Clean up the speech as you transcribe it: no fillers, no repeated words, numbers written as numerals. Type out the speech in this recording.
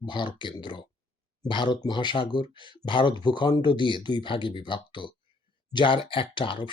ভরকেন্দ্র। ভারত মহাসাগর ভারত ভূখণ্ড দিয়ে দুই ভাগে বিভক্ত, যার একটা আরব।